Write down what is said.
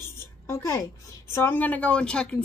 Okay, so I'm going to go and check and